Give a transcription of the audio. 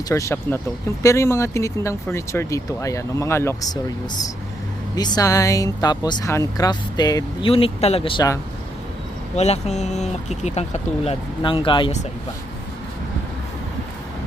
Shop na to. Pero yung mga tinitindang furniture dito ay ano, mga luxurious design, tapos handcrafted, unique talaga siya. Wala kang makikitang katulad ng gaya sa iba.